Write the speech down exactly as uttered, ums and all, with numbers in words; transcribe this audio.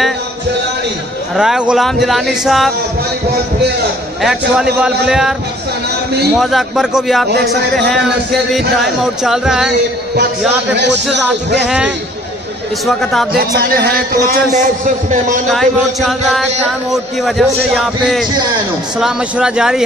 राय गुलाम जिलानी साहब, x volleyball player मौज अकबर को भी आप देख सकते हैं, उनके भी टाइम आउट चल रहा है। यहाँ पे कोचेस आ चुके हैं। इस वक्त आप देख सकते हैं coaches time out चल रहा है। टाइम आउट की वजह से यहाँ पे सलाह मशवरा जारी।